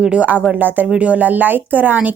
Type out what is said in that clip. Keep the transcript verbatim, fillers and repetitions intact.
Video आवडला तर व्हिडिओला लाईक करा आणि.